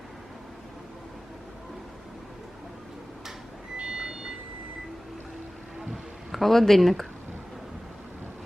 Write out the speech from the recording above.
Холодильник.